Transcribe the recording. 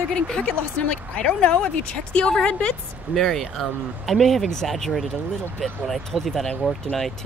They're getting packet loss, and I'm like, I don't know. Have you checked the overhead bits? Mary, I may have exaggerated a little bit when I told you that I worked in IT.